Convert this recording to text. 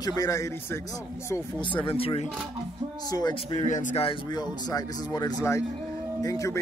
Incubator 86, Soul 473. So experience, guys. We are outside. This is what it's like. Incubator.